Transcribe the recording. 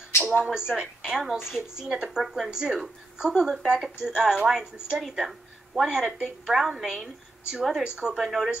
Along with some animals he had seen at the Brooklyn Zoo. Kopa looked back at the lions and studied them. One had a big brown mane. Two others, Kopa noticed,